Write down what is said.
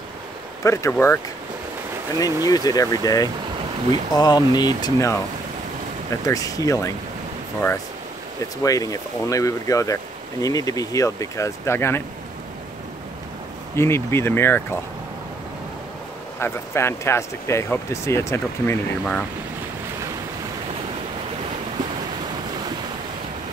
Put it to work, and then use it every day. We all need to know that there's healing for us. It's waiting if only we would go there. And you need to be healed because, doggone it, you need to be the miracle. Have a fantastic day. Hope to see you at Central Community tomorrow.